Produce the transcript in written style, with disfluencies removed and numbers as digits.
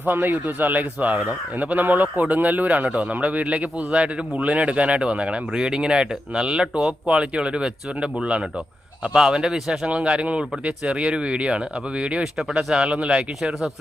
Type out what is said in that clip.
Farm YouTube ചാനലിലേക്ക് സ്വാഗതം. ഇന്നിപ്പോൾ നമ്മൾ കൊടുങ്ങല്ലൂരാണ് കേട്ടോ. നമ്മുടെ വീട്ടിലേക്ക് പുതുതായിട്ടൊരു ബുള്ളിനെ എടുക്കാനായിട്ട് വന്നേക്കണേ. ബ്രീഡിങ്ങിനായിട്ട് നല്ല ടോപ്പ് ക്വാളിറ്റി ഉള്ളൊരു വെച്ചൂരിന്റെ ബുള്ളാണ് കേട്ടോ. അപ്പോൾ അവന്റെ വിശേഷങ്ങളും കാര്യങ്ങളും ഉൾപ്പെടുത്തിയ ചെറിയൊരു വീഡിയോ ആണ്. അപ്പോൾ വീഡിയോ ഇഷ്ടപ്പെട്ട ചാനലൊന്ന് ലൈക്കും ഷെയർ.